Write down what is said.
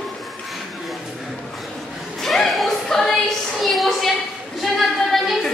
Temu z kolei śniło się, że nad zadaniem.